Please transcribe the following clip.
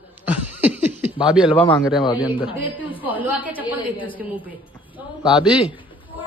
भाभी हलवा मांग रहे हैं भाभी अंदर। देती उसको हलवा के चप्पल देती उसके मुंह पे। भाभी।